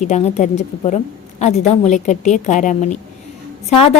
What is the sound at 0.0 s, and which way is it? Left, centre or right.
A woman's voice, left.